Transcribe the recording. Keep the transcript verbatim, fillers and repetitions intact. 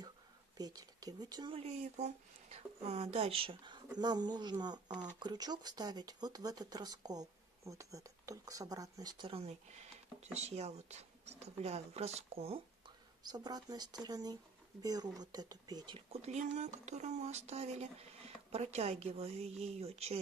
Петельки вытянули его. Дальше нам нужно крючок вставить вот в этот раскол, вот в этот, только с обратной стороны. То есть я вот вставляю в раскол с обратной стороны, беру вот эту петельку длинную, которую мы оставили, протягиваю ее через